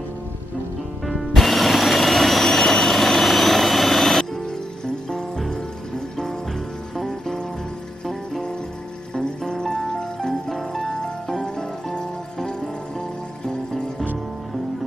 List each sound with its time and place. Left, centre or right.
1.0 s music: centre
7.0 s music: centre
9.1 s music: centre